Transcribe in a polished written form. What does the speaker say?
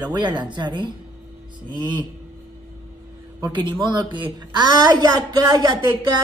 Lo voy a lanzar, ¿eh? Sí. Porque ni modo que... ¡Ay, ya cállate, cállate!